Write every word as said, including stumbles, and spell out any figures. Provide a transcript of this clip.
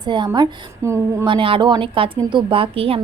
আমার মানে আরও অনেক কাজ কিন্তু বাকি। আমি।